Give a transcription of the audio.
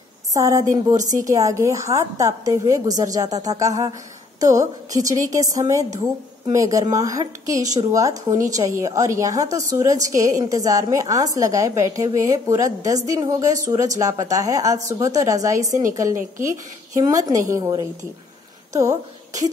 सारा दिन बोरसी के आगे हाथ तापते हुए गुजर जाता था। कहा तो खिचड़ी के समय धूप में गर्माहट की शुरुआत होनी चाहिए और यहाँ तो सूरज के इंतजार में आस लगाए बैठे हुए हैं। पूरा 10 दिन हो गए सूरज लापता है। आज सुबह तो रजाई से निकलने की हिम्मत नहीं हो रही थी। तो।